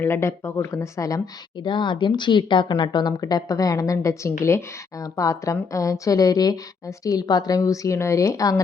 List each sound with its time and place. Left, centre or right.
0.0 s speech: left
1.5 s speech: left